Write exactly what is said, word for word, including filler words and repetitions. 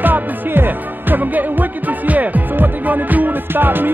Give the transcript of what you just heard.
Stop this here, cause I'm getting wicked this year. So what they gonna do to stop me?